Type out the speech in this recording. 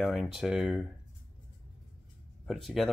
Going to put it together.